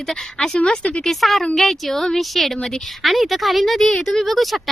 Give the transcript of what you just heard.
इथं अशी मस्तपैकी सारून घ्यायची हो मी शेडमध्ये. आणि इथं खाली नदी आहे, तुम्ही बघू शकता.